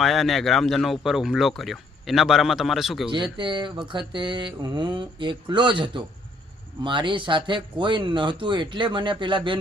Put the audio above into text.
આવ્યા અને ગ્રામજનો ઉપર હુમલો કર્યો, એના બારામાં તમારે શું કહેવું છે? જે તે વખતે હું એકલો જ હતો, મારી સાથે કોઈ નહોતું, એટલે મને પેલા બેન.